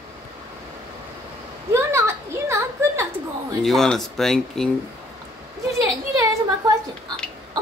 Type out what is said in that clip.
You're not good enough to go on. You want a spanking? You didn't answer my question.